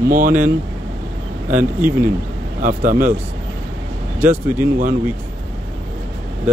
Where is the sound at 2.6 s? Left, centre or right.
Right.